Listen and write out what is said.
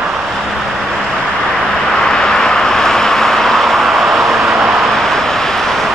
(no speech)